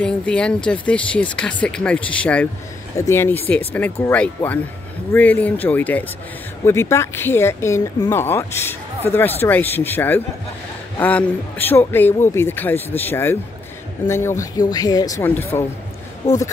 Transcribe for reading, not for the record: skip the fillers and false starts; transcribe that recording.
The end of this year's Classic Motorshow at the NEC. It's been a great one. Really enjoyed it. We'll be back here in March for the restoration show. Shortly it will be the close of the show, and then you'll hear it's wonderful. All the